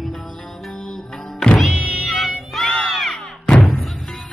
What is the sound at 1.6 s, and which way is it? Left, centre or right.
Music, centre.